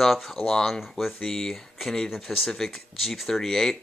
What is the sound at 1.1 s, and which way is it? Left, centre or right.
Speech, centre.